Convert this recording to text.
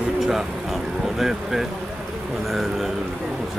Lucha al rodete con el, ¿cómo se